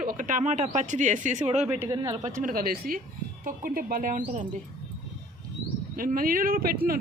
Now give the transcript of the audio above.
ఒక టమాటా పచ్చిది వేసేసి ఉడకబెట్టుకొని నాలుగు పచ్చిమిరకాయలు వేసి తొక్కుంటే భలే ఉంటుందండి. నేను మన వీడియోలో కూడా పెట్టినాను.